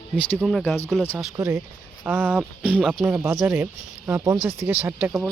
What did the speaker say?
মিষ্টি কুমড়া গাছগুলো চাষ করে আপনারা বাজারে 50 থেকে 60 টাকা।